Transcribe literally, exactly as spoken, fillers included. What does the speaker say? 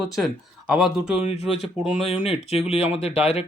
করছেন। আবার দুটো ইউনিট রয়েছে পুরোনো ইউনিট, যেগুলি আমাদের ডাইরেক্ট।